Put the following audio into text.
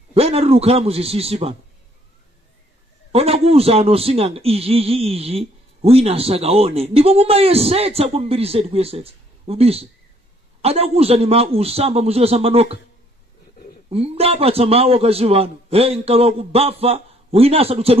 Wena tili kukhala muzisisi pano, odakuwuzani osing'anga ichi ichi ichi wina asakaone, ndipo mumayesetsa kwambiri zedi kuyesetsa ubise. Adakuwuzani ma usamba muzikasamba nokha, mdapatsa mawu akazi wanu, hey, nkalowa kubafa wina asadutse.